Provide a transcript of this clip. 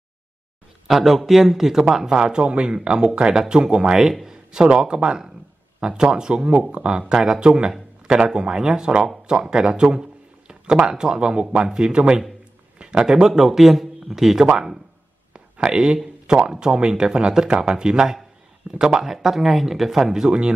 Đầu tiên thì các bạn vào cho mình mục cài đặt chung của máy. Sau đó các bạn chọn xuống mục cài đặt chung này, cài đặt của máy nhé. Sau đó chọn cài đặt chung. Các bạn chọn vào mục bàn phím cho mình. Cái bước đầu tiên thì các bạn hãy chọn cho mình cái phần là tất cả bàn phím này. Các bạn hãy tắt ngay những cái phần ví dụ như